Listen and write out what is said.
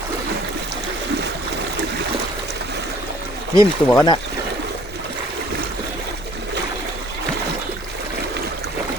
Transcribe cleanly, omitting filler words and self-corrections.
Mim tu mak na.